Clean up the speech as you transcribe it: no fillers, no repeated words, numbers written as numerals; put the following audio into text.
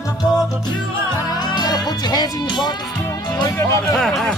Put your hands in your pockets, Bill.